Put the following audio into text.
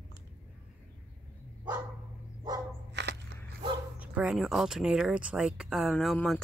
It's a brand new alternator. It's like, I don't know, a month